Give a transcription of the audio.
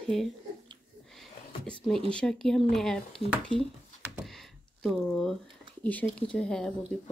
थे। इसमें ईशा की हमने ऐप की थी, तो ईशा की जो है वो भी।